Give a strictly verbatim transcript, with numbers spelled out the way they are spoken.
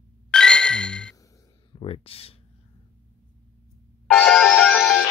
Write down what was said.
Mm, which.